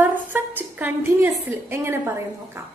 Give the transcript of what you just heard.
Perfect കണ്ടിന്യൂസിൽ എങ്ങനെ പറയും നോക്കാം.